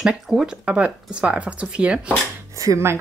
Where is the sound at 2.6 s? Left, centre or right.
Right.